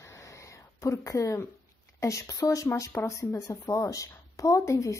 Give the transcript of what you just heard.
Porque as pessoas mais próximas a vós podem